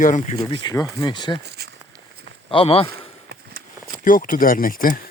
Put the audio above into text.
Yarım kilo, 1 kilo neyse. Ama yoktu dernekte.